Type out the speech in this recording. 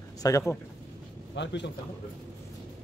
Sai gapo.